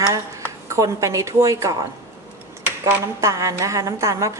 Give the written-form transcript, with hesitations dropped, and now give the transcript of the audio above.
คนไปในถ้วยก่อน ก็น้ำตาลนะคะ น้ำตาลมะพ